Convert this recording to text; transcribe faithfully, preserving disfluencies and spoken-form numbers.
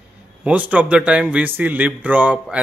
Most of the time we see lip drop.